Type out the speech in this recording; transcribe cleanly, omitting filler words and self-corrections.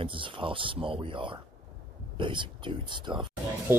Us of how small we are. Basic dude stuff.